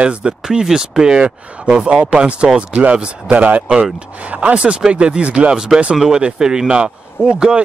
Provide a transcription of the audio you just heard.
As the previous pair of Alpinestars gloves that I owned. I suspect that these gloves, based on the way they're faring now, will go